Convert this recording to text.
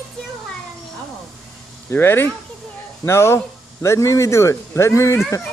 You ready? No. Let Mimi do it. Let Mimi do it.